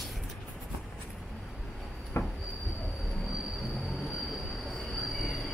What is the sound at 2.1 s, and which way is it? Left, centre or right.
Train, left.